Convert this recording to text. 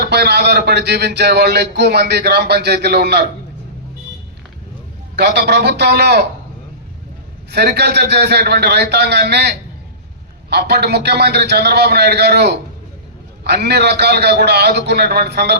పైన ఆధారపడి జీవించే వాళ్ళు ఎక్కువ మంది గ్రామ పంచాయతీలో ఉన్నారు. గత ప్రభుత్వంలో సెరికల్చర్ చేసేటువంటి రైతాంగాన్ని అప్పటి ముఖ్యమంత్రి చంద్రబాబు నాయుడు గారు అన్ని రకాలుగా కూడా ఆదుకున్నటువంటి సందర్భం.